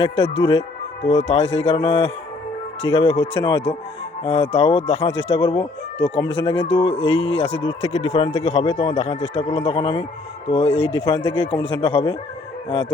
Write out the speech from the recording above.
অনেকটা দূরে, তো তাই সেই কারণে ঠিকভাবে হচ্ছে না হয়তো, তাও দেখানোর চেষ্টা করব। তো কম্পিটিশানটা কিন্তু এই এত দূর থেকে ডিফারেন্ট থেকে হবে, তখন দেখানোর চেষ্টা করলাম তখন আমি। তো এই ডিফারেন্ট থেকে কম্পিটিশানটা হবে। তো।